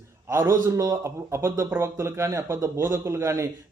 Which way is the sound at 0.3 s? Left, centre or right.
Right.